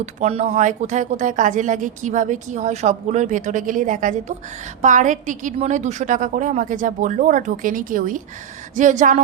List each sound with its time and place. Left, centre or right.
0.0 s a woman's voice: right